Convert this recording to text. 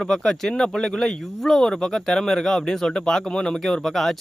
ஒரு பக்கம் சின்ன பிள்ளைக்குள்ள இவ்வளோ ஒரு பக்கம் திறமை இருக்கா அப்படின்னு சொல்லிட்டு பார்க்கும்போது நமக்கே ஒரு பக்கம்.